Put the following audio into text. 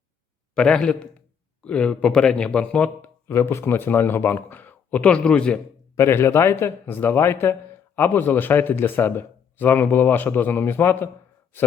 Перегляд попередніх банкнот випуску Національного банку. Отож, друзі, переглядайте, здавайте або залишайте для себе. З вами була ваша доза нумізмата. Все.